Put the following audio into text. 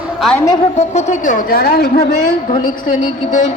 IMF এর পক্ষ থেকেও যারা এভাবে ধনিক শ্রেণীদের।